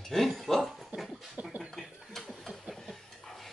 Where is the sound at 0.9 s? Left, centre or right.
Right.